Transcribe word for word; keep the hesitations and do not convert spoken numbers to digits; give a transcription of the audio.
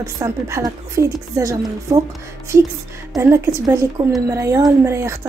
Simple بحال هكا، وفيه ديك الزاجه من الفوق fixe. هنا كتبان لكم المراية، المراية.